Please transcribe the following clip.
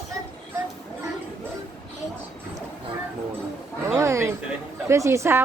โอ้ย คือสิเศร้า